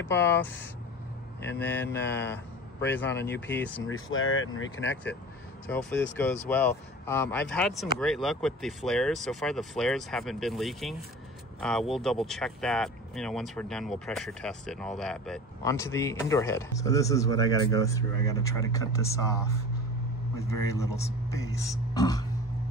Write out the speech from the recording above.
Off and then braze on a new piece and reflare it and reconnect it. So hopefully this goes well. I've had some great luck with the flares. So far the flares haven't been leaking. We'll double check that. You know, once we're done, we'll pressure test it and all that, but onto the indoor head. So this is what I gotta go through. I gotta try to cut this off with very little space.